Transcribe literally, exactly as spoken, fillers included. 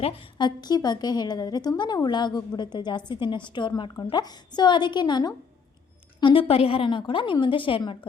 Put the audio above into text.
ಅಕ್ಕಿ ಬಗ್ಗೆ ಹೇಳೋದಾದರೆ ತುಂಬಾ ಹುಳ ಆಗೋಗ್ಬಿಡುತ್ತೆ ಜಾಸ್ತಿ ದಿನ ಸ್ಟೋರ್ ಮಾಡಿಕೊಂಡ್ರೆ. ಸೊ ಅದಕ್ಕೆ ನಾನು ಒಂದು ಪರಿಹಾರನ ಕೂಡ ನಿಮ್ಮ ಮುಂದೆ ಶೇರ್ ಮಾಡ್ಕೊ.